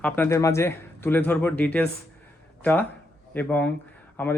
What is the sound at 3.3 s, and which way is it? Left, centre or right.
Speech, centre.